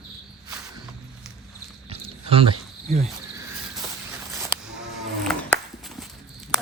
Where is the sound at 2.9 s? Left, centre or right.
Centre.